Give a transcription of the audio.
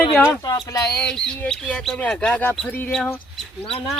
તો પેલા એ છીએ ત્યાં તમે આગા આગા ફરી રહ્યા હો. ના ના.